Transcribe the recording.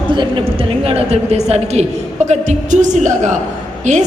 జరిగినప్పుడు తెలంగాణ తెలుగుదేశానికి ఒక దిక్చూసిలాగా ఏ